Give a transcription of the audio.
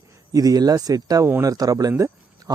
இது எல்லாம் செட்டாக ஓனர் தரப்புலேருந்து.